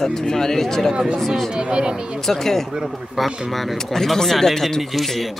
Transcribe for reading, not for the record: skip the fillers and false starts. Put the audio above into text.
Tumare rekera kuzuye. It's okay. Wapi man, uri kumva. Ariko se gatatu 22 n'igice. kuzuye.